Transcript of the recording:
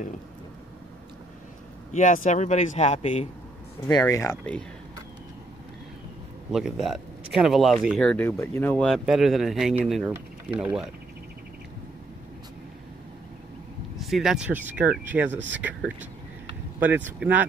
Yes, everybody's happy. Very happy. Look at that. It's kind of a lousy hairdo, but you know what? Better than it hanging in her, you know what. See, that's her skirt. She has a skirt. But it's not.